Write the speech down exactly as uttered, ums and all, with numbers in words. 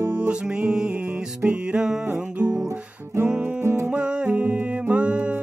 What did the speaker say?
Me inspirando numa.